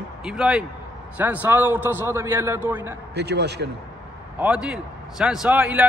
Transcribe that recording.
İbrahim sen sağda orta sahada bir yerlerde oyna. Peki başkanım. Adil sen sağ iler.